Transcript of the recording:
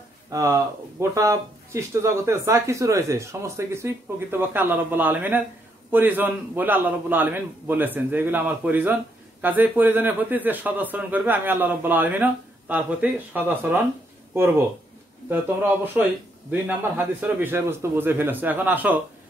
গোটা সৃষ্ট জগতে যা কিছু রয়েছে সমস্ত কিছুই প্রকৃতপক্ষে আল্লাহ রাব্বুল আলামিনের পরিজন বলে আল্লাহ রাব্বুল আলামিন বলেছেন যে এগুলো আমার পরিজন। কাজেই পরিজনের প্রতি যে সদাচরণ করবে আমি আল্লাহ রাব্বুল আলামিনও তার প্রতি সদাচরণ করব। তো তোমরা অবশ্যই 2 নম্বর হাদিসেরও বিষয়বস্তু বুঝে ফেলেছো। এখন আসো।